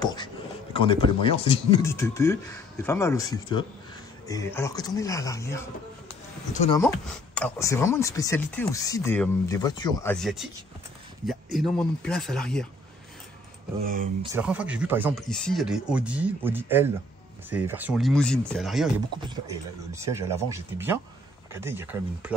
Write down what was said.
Porsche. Et quand on n'a pas les moyens, on s'est dit une Audi TT, c'est pas mal aussi, tu vois. Et alors quand on est là à l'arrière, étonnamment, alors c'est vraiment une spécialité aussi des voitures asiatiques. Il y a énormément de place à l'arrière. C'est la première fois que j'ai vu, par exemple, ici, il y a des Audi, Audi L, c'est version limousine. C'est à l'arrière, il y a beaucoup plus de place. Et là, le siège à l'avant, j'étais bien. Regardez, il y a quand même une place.